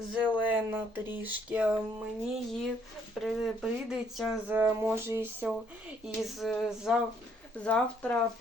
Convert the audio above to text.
Зелена трішки, а мені її прийдеться, може, із завтра.